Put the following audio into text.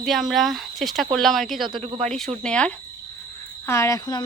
দিয়ে আমরা চেষ্টা করলাম আর কি যতটুকু পারি শ্যুট নেওয়ার। আর এখন আমরা।